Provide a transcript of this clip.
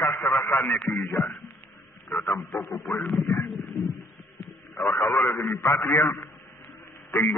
Serracán ni acribillar, pero tampoco puede humillar. Trabajadores de mi patria, tengo